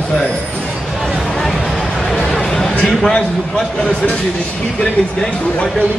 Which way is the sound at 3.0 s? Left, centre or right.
Centre.